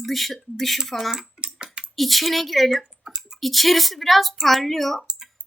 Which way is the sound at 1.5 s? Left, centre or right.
Right.